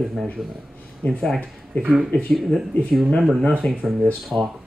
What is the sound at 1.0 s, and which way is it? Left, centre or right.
Speech, left.